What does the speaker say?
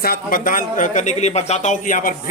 साथ मतदान करने के लिए मतदाताओं की यहाँ पर।